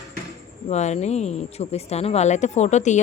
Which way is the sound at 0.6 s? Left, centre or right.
Left.